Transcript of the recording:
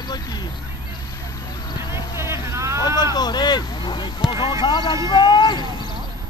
Pojď, Vojto, hrej! Pozor, záda, dívej!